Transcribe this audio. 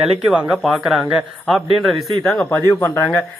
விலைக்கு வாங்க பார்க்குறாங்க அப்படின்ற விஷயத்தை அங்கே பதிவு பண்ணுறாங்க.